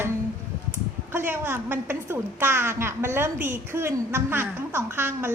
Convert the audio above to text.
เขาเรียกว่ามันเป็นศูนย์กลางอ่ะ มันเริ่มดีขึ้น น้ำหนักทั้งสองข้างมัน